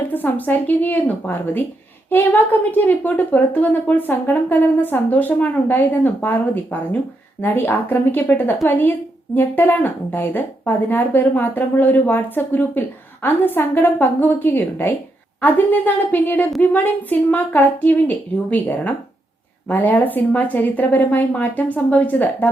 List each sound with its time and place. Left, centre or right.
0.1 s a woman's voice: left